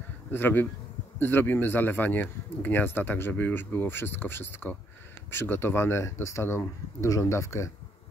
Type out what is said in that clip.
Zrobimy zalewanie gniazda, tak żeby już było wszystko przygotowane. Dostaną dużą dawkę.